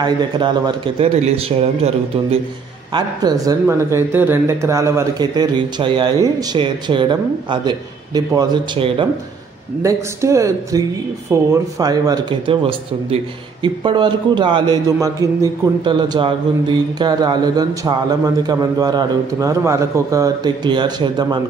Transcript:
5 ఎకరాల వరకు అయితే రిలీజ్ చేయడం జరుగుతుంది. అట్ ప్రజెంట్ మనకైతే 2 ఎకరాల వరకు అయితే రీచ్ అయ్యాయి షేర్ చేయడం, అదే డిపాజిట్ చేయడం. నెక్స్ట్ 3, 4, 5 వరకు అయితే వస్తుంది. ఇప్పటి వరకు రాలేదు, మాకు ఇన్ని కుంటల జాగుంది ఇంకా రాలేదు అని చాలామంది కమెంట్ ద్వారా అడుగుతున్నారు. వాళ్ళకు ఒకటి క్లియర్ చేద్దాం.